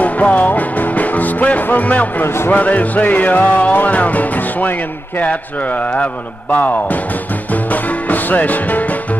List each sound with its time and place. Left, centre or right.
0.0 s music: left
2.2 s speech: left
2.5 s music: left
5.2 s speech: left
6.5 s music: left